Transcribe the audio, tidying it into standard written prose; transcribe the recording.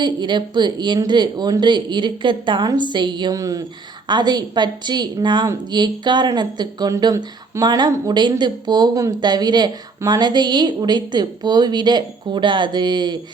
இறப்பு என்று ஒன்று இருக்கத்தான் செய்யும். அதை பற்றி நாம் எக்காரணத்து கொண்டும் மனம் உடைந்து போகும் தவிர மனதையே உடைத்து போய்விடக் கூடாது.